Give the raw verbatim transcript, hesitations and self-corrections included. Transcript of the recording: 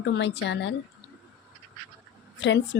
To my channel friends.